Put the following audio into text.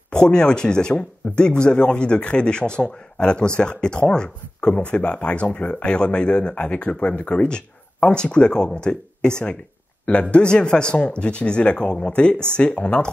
Première utilisation, dès que vous avez envie de créer des chansons à l'atmosphère étrange, comme l'ont fait par exemple Iron Maiden avec le poème de Courage, un petit coup d'accord augmenté et c'est réglé. La deuxième façon d'utiliser l'accord augmenté, c'est en